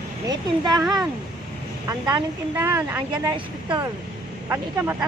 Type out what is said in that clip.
May tindahan. Ang daming tindahan. Andiyan na inspektor. Pag ikaw mataas.